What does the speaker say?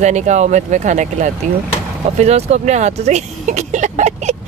ने कहा मैं तुम्हें खाना खिलाती हूँ, और फिर उसको अपने हाथों से खिला।